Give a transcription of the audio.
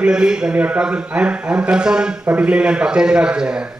Particularly when you are talking, I am concerned particularly on Panchayat Raj.